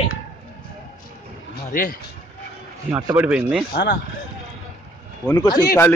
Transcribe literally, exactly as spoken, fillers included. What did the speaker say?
మరే అట్టబడిపోయింది. వణుకొచ్చిన కాళ్ళు.